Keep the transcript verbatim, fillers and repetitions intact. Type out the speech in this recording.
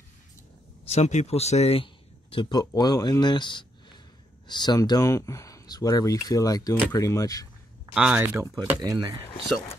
Some people say to put oil in this, some don't. It's whatever you feel like doing pretty much. I don't put it in there. So.